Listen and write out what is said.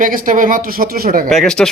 প্যাকেজটা ভাই মাত্র 1700 টাকা। প্যাকেজটা।